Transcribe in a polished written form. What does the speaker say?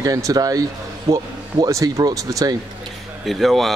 Again today, what has he brought to the team? You know,